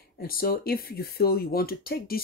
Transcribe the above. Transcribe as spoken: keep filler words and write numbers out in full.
And so if you feel you want to take this